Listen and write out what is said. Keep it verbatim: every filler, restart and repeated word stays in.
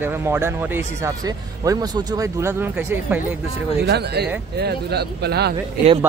Modern हो रहे इस हिसाब से। वही मैं सोचूं भाई दूल्हा दुल्हन कैसे पहले एक दूसरे को देख सकते हैं। ये।